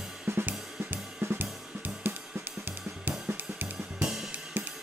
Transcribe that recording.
(no speech)